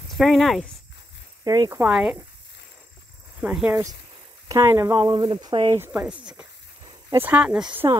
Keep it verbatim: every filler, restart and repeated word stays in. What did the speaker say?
It's very nice. Very quiet. My hair's kind of all over the place, but it's, it's hot in the sun.